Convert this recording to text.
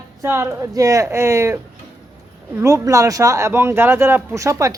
বাচ্চার যে লোভ লালসা এবং যারা যারা পোষা পাখি।